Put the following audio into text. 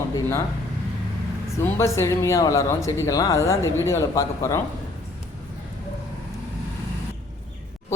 அப்படின்னா ரொம்ப செழுமையாக வளரும் செடிகள்லாம். அதுதான் இந்த வீடியோவில் பார்க்க போகிறோம்.